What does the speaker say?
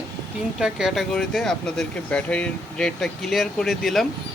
তিনটা ক্যাটাগরিতে আপনাদেরকে ব্যাটারির রেটটা ক্লিয়ার করে দিলাম।